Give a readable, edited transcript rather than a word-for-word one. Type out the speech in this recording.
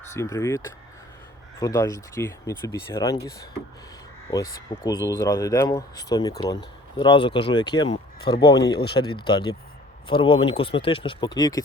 Всім привіт! В продажі такий Mitsubishi Grandis. Ось по кузову зразу йдемо, 100 мікрон. Зразу кажу, як є, фарбовані лише дві деталі. Фарбовані косметично, шпаклівки.